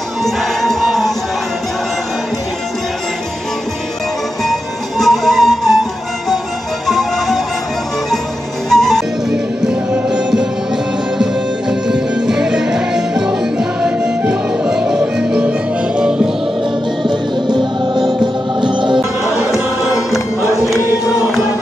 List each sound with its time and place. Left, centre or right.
0.2 s music: centre
4.5 s music: centre
8.6 s music: centre
9.3 s music: centre
11.9 s music: centre
17.5 s music: right